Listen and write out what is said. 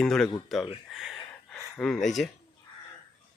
ধরে ঘুরতে হবে। এই যে।